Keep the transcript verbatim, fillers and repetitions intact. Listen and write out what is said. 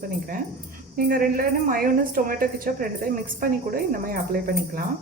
பண்ணிக்கிறேன். நீங்கள் ரெண்டுல mayonnaise, tomato ketchup ரெண்டுத்தையும் மிக்ஸ் பண்ணி கூட இந்த மாதிரி அப்ளை பண்ணிக்கலாம்.